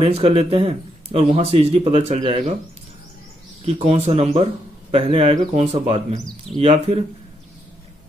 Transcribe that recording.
Arrange कर लेते हैं और वहां से इजीली पता चल जाएगा कि कौन सा नंबर पहले आएगा, कौन सा बाद में, या फिर।